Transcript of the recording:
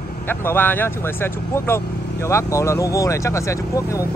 SM3 nhá, chứ không phải xe Trung Quốc đâu. Nhiều bác bảo là logo này chắc là xe Trung Quốc nhưng không.